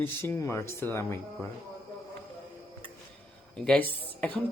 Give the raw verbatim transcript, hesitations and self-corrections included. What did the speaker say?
Fishing মারছিলাম একবার। Guys, এখন।